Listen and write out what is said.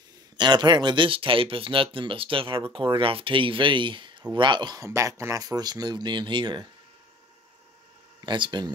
And apparently this tape is nothing but stuff I recorded off TV right back when I first moved in here. That's been